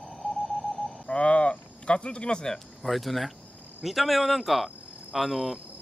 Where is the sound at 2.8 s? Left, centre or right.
Centre.